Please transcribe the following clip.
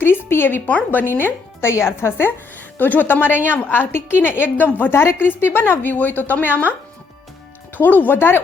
Crispy એવી પણ બનીને તૈયાર થશે. તો જો તમારે અહીંયા આ ટિક્કીને એકદમ વધારે ક્રિસ્પી બનાવવી હોય તો તમે આમાં થોડું વધારે